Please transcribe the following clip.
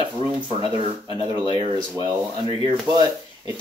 Enough room for another layer as well under here, but it